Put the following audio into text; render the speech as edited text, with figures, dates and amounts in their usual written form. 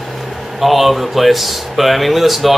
All over the place. But I mean, we listen to all